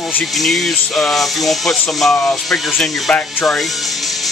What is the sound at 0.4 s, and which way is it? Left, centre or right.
Speech, centre.